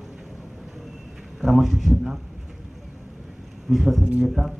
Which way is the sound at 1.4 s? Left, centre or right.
Centre.